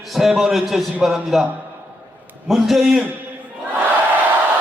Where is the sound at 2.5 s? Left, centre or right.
Centre.